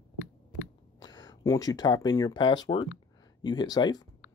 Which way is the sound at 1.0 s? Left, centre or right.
Centre.